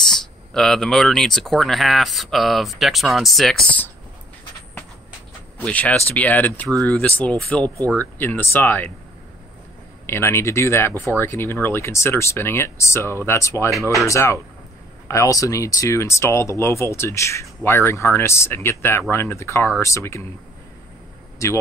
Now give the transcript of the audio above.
The motor needs a quart and a half of Dexron 6, which has to be added through this little fill port in the side. And I need to do that before I can even really consider spinning it, so that's why the motor is out. I also need to install the low voltage wiring harness and get that run into the car so we can do